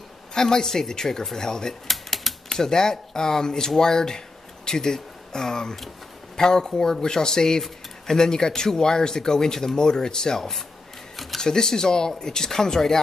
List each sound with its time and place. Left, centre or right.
0.3 s speech: left
1.9 s typewriter: centre
2.5 s speech: centre
11.1 s a sound: centre
11.4 s speech: centre